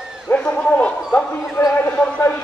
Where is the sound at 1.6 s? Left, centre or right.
Left.